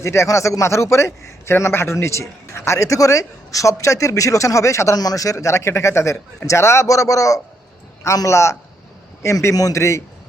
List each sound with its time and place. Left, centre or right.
0.0 s a man's voice: left
4.9 s a man's voice: left